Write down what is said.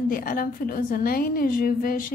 عندي ألم في الأذنين. Je vais.